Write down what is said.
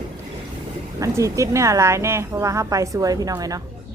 มันสิติดเนื้อหลายแน่เพราะว่าเฮาไปสวยพี่น้องเอ้ยเนาะ